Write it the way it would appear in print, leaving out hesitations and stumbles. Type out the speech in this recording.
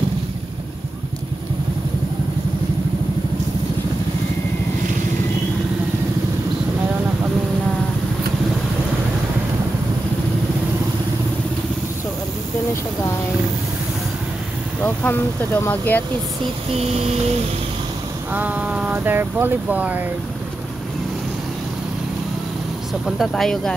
So, mayroon na kami na. So, andito na siya, guys. Welcome to Dumaguete City. Their Boulevard. So, punta tayo, guys.